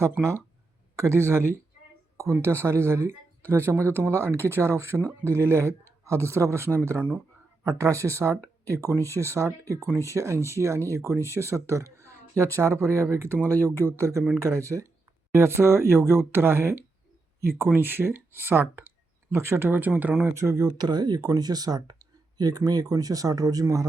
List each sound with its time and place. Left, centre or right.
0.0 s speech: right
14.7 s speech: centre
15.3 s speech: right
20.3 s speech: right
20.7 s speech: right